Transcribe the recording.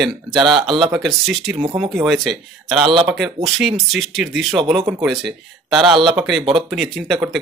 যারা আল্লাহ পাকের সৃষ্টির মুখোমুখি হয়েছে, যারা আল্লাহ পাকের অসীম সৃষ্টির দৃশ্য অবলোকন করেছে, তারা আল্লাহ পাকের এই বরত্ব নিয়ে চিন্তা করতে।